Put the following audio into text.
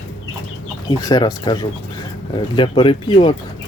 І все розкажу. Для перепілок.